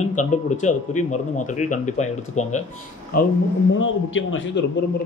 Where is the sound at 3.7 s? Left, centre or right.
Left.